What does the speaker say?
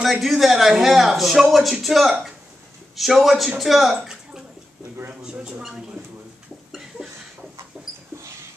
When I do that, I have. Show what you took. Show what you took. My grandma does that to the microwave.